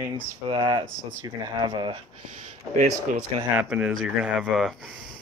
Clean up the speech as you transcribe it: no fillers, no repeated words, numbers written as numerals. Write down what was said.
For that, so you're gonna have a, basically what's gonna happen is you're gonna have a